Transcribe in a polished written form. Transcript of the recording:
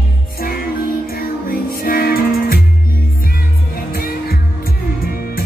像一个微笑，你笑起来真好看。